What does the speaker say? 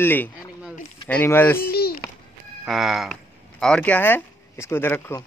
Animals. हाँ, और क्या है? इसको उधर रखो।